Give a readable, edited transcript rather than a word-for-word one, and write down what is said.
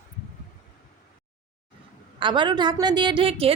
আবারও ঢাকনা দিয়ে ঢেকে।